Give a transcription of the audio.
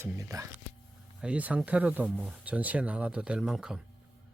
이 상태로도 뭐 전시에 나가도 될 만큼.